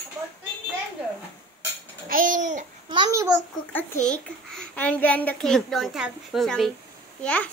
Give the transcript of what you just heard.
About this blender. And mommy will cook a cake, and then the cake don't have some. Will Bake. Yes.